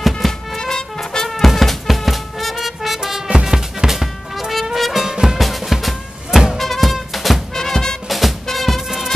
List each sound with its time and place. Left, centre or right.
0.0 s music: centre
0.6 s music: centre
1.4 s music: centre
5.0 s music: centre
7.5 s music: centre
8.1 s music: centre